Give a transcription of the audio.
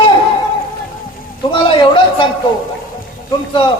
तुम्हाला एवढंच सांगतो, तुमचं.